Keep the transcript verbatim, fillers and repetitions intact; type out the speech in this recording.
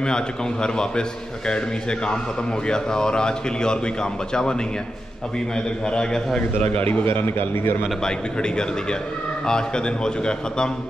मैं आ चुका हूँ घर वापस, एकेडमी से काम ख़त्म हो गया था और आज के लिए और कोई काम बचा हुआ नहीं है। अभी मैं इधर घर आ गया था कि ज़रा गाड़ी वगैरह निकालनी थी और मैंने बाइक भी खड़ी कर दी है। आज का दिन हो चुका है ख़त्म।